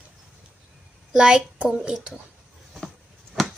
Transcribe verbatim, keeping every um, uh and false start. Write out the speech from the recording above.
Like kung ito.